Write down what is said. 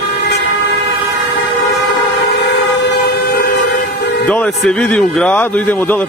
Dole se vidi u gradu, idemo dole.